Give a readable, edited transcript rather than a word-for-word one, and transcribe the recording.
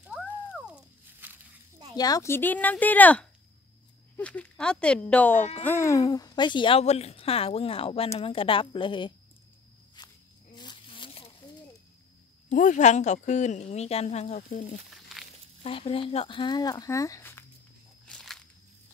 อย่าเอาขี้ดินนำติเด้อ เอาแต่ดอก ไผสิเอาเบิดฮากเบิดเหง้าปานนั้น มันก็ดับเลยเฮ้ย อุ้ย พังเขาคืนอีก มีการพังเขาคืนอีก ไป ไปเลย เลาะหา เลาะหา